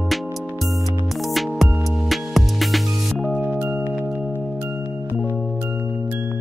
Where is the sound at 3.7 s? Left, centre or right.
Right.